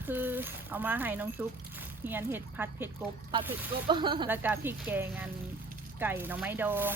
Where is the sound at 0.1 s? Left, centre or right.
Centre.